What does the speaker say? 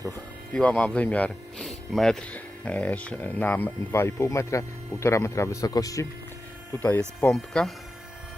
Piła ma wymiar metr na 2,5 metra, 1,5 metra wysokości. Tutaj jest pompka.